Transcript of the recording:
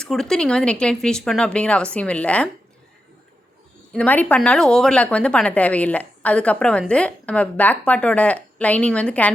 கொடுத்து நீங்கள் வந்து நெக்லைன் ஃபினிஷ் பண்ணணும் அப்படிங்கிற அவசியம் இல்லை. இந்த மாதிரி பண்ணாலும் ஓவர்லாக் வந்து பண்ண தேவையில்லை. அதுக்கப்புறம் வந்து நம்ம பேக் பார்ட்டோட லைனிங் வந்து.